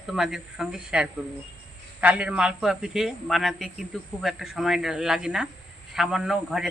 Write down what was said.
তোমাদের সঙ্গে শেয়ার করব। তালের মালপোয়া পিঠে বানাতে কিন্তু খুব একটা সময় লাগে না, সামান্য ঘরে।